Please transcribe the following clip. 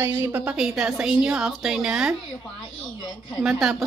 Yung ipapakita sa inyo after na matapos.